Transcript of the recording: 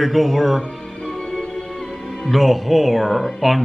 Take over the whore on.